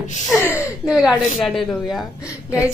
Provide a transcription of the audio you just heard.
दिल garden garden हो गया। गाइस।